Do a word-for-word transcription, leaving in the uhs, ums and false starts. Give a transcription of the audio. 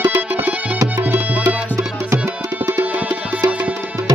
फरमाइश खास कर।